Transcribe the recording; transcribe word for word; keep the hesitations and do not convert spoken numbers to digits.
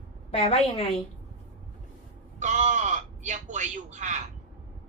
แปลว่ายังไง ก็ยังป่วยอยู่ค่ะ